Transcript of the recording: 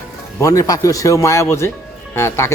বনের পাখিও সেও মায়া বোঝে, হ্যাঁ, তাকে।